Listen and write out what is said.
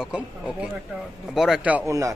রকম। ওকে, বড় একটা ওড়না।